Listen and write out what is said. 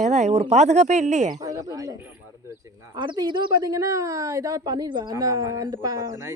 அதான் ஒரு பாதுகாப்பே இல்லையே. பாதுகாப்பு இல்லை. அடுத்து இதுவும் பார்த்தீங்கன்னா ஏதாவது பண்ணிடுவேன் அந்த அந்த.